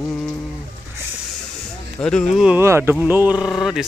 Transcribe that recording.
Aduh, adem lur di.